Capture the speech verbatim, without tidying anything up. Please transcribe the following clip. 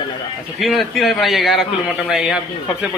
अच्छा, फिर तीन बनाइए, ग्यारह किलो मटन बनाइए यहाँ सबसे।